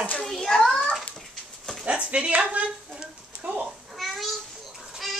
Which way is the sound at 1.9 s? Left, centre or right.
Right.